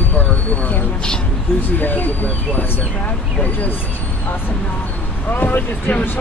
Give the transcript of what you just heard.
Our enthusiasm, that's why I got Are just awesome. Oh, I just.